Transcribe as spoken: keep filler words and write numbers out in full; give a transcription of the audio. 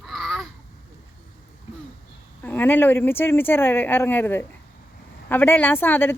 അങ്ങനെയല്ല, ഒരുമിച്ച് ഒരുമിച്ച് ഇറ- ഇറങ്ങരുത്. അവിടെ എല്ലാ സാധനത്തിനും.